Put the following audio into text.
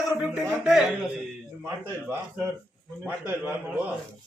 50-50. ನೀವು ಮಾಡ್ತಾ ಇಲ್ವಾ? ಮಾಡ್ತಾ ಇಲ್ವಾ ನೀವು?